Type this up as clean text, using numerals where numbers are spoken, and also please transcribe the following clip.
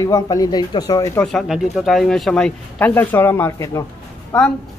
Sariwang paninda dito. So ito, nandito tayo ngayon sa may Tandang Sora Market, no. Ma'am,